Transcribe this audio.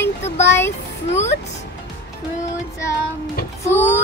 To buy fruits, food.